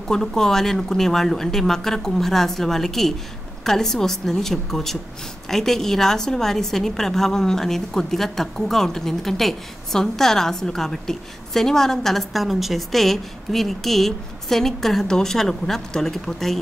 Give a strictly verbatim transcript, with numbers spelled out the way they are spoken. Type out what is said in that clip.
కొనుక్కోవాలి అనుకునే వాళ్ళు అంటే మకర కుంభరాశుల వాళ్ళకి కలిసి వస్తుందని చెప్పుకోవచ్చు. అయితే ఈ రాసుల వారి శని ప్రభావం అనేది కొద్దిగా తక్కువగా ఉంటుంది, ఎందుకంటే సొంత రాసులు కాబట్టి. శనివారం తలస్నానం చేస్తే వీరికి శనిగ్రహ దోషాలు కూడా తొలగిపోతాయి.